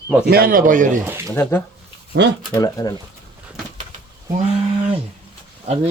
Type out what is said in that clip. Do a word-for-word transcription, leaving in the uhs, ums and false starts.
บอก แม่นละบ่อยู่ดิ มันท่านตัว ฮะ นั่นแหละนั่นแหละ ว้ายอันนี้